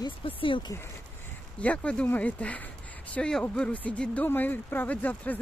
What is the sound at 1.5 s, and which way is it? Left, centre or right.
Speech, centre.